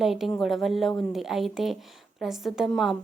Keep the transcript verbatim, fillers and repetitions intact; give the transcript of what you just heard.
Lighting గొడవల్లో ఉంది. అయితే ప్రస్తుతం మా.